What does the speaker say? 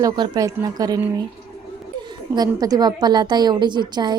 लवकर प्रयत्न करेन मी. गणपती बाप्पाला आता एवढीच इच्छा आहे.